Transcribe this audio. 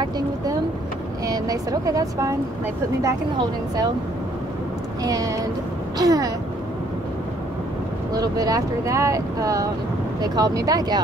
With them, and they said, okay, that's fine. They put me back in the holding cell, and a little bit after that, they called me back out.